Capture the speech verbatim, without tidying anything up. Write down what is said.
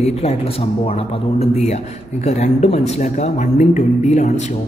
Related ആയിട്ടുള്ള സംഭവമാണ്. അപ്പോൾ അതുകൊണ്ട് എന്ത് ചെയ്യുക, നിങ്ങൾക്ക് രണ്ട് മനസ്സിലാക്കുക. One in ട്വൻറ്റിയിലാണ് slope.